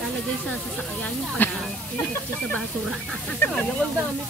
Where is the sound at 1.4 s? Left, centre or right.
Left.